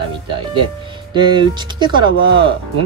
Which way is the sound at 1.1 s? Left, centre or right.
Centre.